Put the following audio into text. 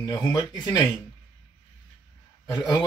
هما الاثنين. الأول.